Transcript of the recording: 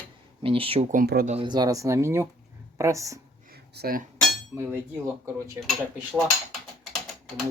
Мені з чулком продали. Зараз на меню. Прес. Все миле діло. Коротше, вже пішла. Тому